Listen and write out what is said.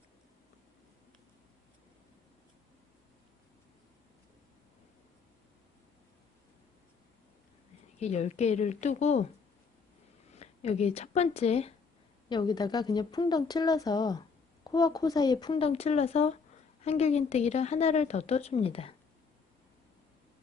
이렇게 10개를 뜨고 여기 첫 번째 여기다가 그냥 풍덩 찔러서 코와 코 사이에 풍덩 찔러서 한길긴뜨기를 하나를 더 떠줍니다.